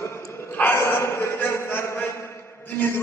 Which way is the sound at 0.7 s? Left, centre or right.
Left.